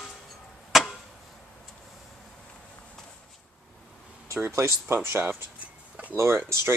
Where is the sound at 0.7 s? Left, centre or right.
Centre.